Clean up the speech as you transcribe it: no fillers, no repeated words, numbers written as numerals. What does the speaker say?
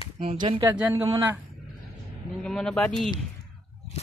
Oh, dyan ka muna. Dyan ka muna, buddy.